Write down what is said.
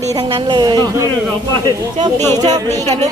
ดีทั้งนั้นเลย โชคดีโชคดีกันทุก